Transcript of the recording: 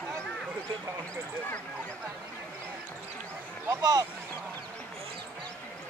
वापस।